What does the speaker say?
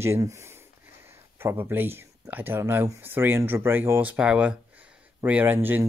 Engine, probably, I don't know, 300 brake horsepower, rear engine.